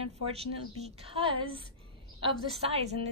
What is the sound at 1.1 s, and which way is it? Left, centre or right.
Speech, centre.